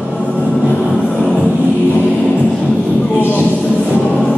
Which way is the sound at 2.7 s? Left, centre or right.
Left.